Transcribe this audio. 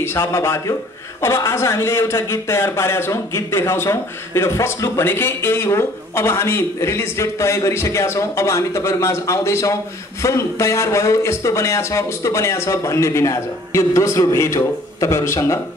हिसाबमा भएको थियो। अब आज हामीले एउटा गीत तयार पारेका छौँ, गीत देखाउँछौँ र फर्स्ट लुक भनेकै यही हो। अब हामी रिलिज डेट तय गरिसकेका छौँ, अब हामी तपाईँहरूमाझ आउँदैछौँ। फिल्म तयार भयो, यस्तो बनाएको छ, उस्तो बनाएको छ भन्ने दिन आज यो दोस्रो भेट हो तपाईँहरूसँग।